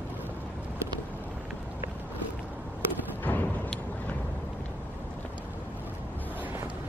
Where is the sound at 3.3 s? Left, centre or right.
Centre.